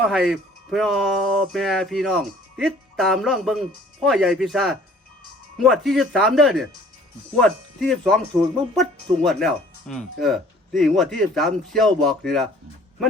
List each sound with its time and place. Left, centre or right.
0.0 s speech: centre